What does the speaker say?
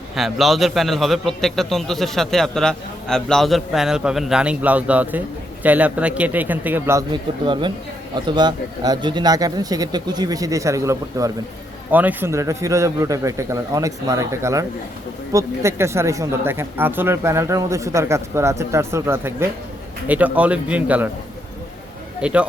হ্যাঁ, ব্লাউজের প্যানেল হবে। প্রত্যেকটা তন্তুসের সাথে আপনারা ব্লাউজের প্যানেল পাবেন, রানিং ব্লাউজ দেওয়া আছে। চাইলে আপনারা কেটে এখান থেকে ব্লাউজ মেক করতে পারবেন, অথবা যদি না কাটেন সেক্ষেত্রে কুচি বেশি দিয়ে শাড়িগুলো পরতে পারবেন। অনেক সুন্দর, এটা ফিরোজা ব্লু টাইপের একটা কালার, অনেক স্মার্ট একটা কালার। প্রত্যেকটা শাড়ি সুন্দর। দেখেন আঁচলের প্যানেলটার মধ্যে সুতার কাজ করা আছে, টার্সেল করা থাকবে। এটা olive green colour, এটা।